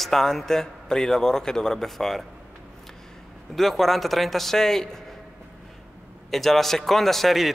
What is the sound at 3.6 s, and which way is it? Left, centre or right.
A man's voice, centre.